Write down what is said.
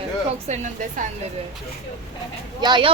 Crocs'larının desenleri. Ya.